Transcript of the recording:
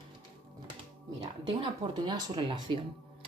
Mira, dé una oportunidad a su relación.